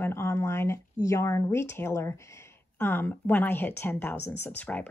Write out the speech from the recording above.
An online yarn retailer when I hit 10,000 subscribers.